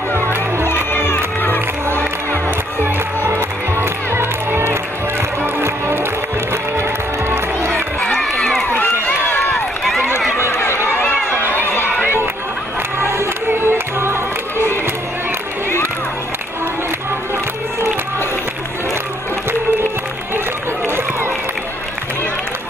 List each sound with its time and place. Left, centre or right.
0.1 s crowd: right
0.9 s crowd: left
3.3 s music: right
6.5 s music: right
8.2 s run: centre
10.4 s run: left
11.2 s crowd: right
11.5 s run: left
13.5 s music: right
20.8 s run: right